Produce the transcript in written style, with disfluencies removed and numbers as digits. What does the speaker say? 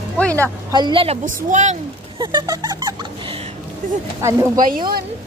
Uy, na, hala, nabuswang. Ano ba yun?